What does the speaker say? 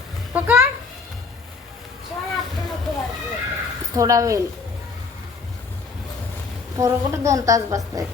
पकड. थोडा वेळ. पोरं कुठं 2 तास बसताय.